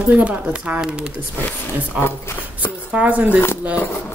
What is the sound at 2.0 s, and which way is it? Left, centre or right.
Speech, left.